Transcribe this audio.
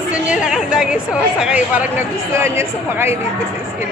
Gusto niya na lagi sumasakay. Parang nagustuhan niya sumakay dito sa escalator.